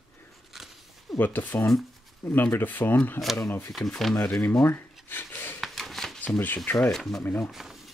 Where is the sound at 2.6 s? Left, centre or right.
Left.